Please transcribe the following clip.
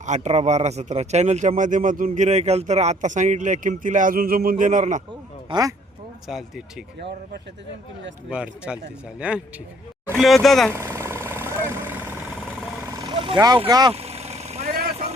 18, 12, 17. चॅनलच्या माध्यमातून गिरायकाल तर आता सांगितल्या किमतीला अजून जमून देणार ना? हा, चालते, ठीक. बरं, चालते चालते. हा, ठीक. कुठले होत दादा? गाव गाव?